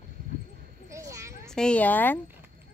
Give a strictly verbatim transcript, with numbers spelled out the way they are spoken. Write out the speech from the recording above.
Sayan?